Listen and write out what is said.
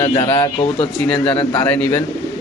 যারা কবুতর চিনেন জানেন তারাই নেবেন।